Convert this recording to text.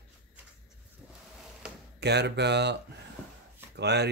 Gadabout, Gladiator.